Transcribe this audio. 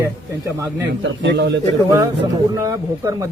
त्यांच्या मागण्या तेव्हा संपूर्ण भोकर.